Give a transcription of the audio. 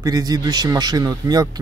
Впереди идущие машины, вот мелкие.